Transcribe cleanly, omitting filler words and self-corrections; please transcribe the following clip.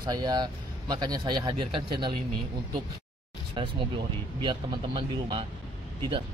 Makanya saya hadirkan channel ini untuk mobil ori, biar teman-teman di rumah tidak.